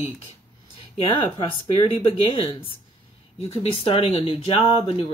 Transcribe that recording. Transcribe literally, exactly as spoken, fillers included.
Yeah, prosperity begins. You could be starting a new job, a new